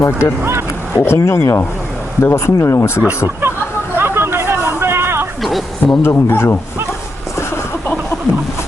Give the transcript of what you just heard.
Like that. 어, 공룡이야. 내가 숙녀용을 쓰겠어. 아, 그럼 내가 먼저야. 남자분 계셔.